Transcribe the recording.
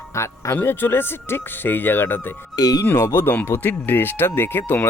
আর আমিও চলে এসেছি ঠিক সেই জায়গাটাতে। এই নবদম্পতির ড্রেসটা দেখে তোমরা।